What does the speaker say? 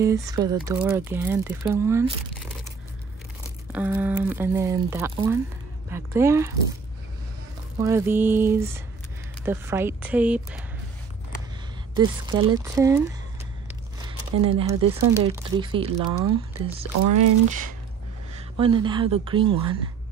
This for the door again, different one. And then that one back there. More of these, the fright tape, this skeleton, and then I have this one, they're 3 feet long. This is orange. Oh, and then I have the green one.